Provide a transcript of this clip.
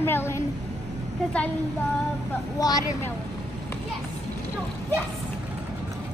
Watermelon, because I love watermelon. Yes. No, yes.